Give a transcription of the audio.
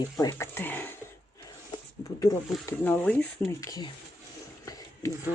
Пекти. Буду робити налисники із.